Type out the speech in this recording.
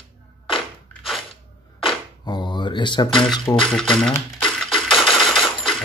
और इससे अपना स्कोप ओपन है।